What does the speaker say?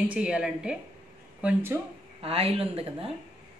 ఏం చేయాలంటే కొంచెం ఆయిల్ ఉంది కదా,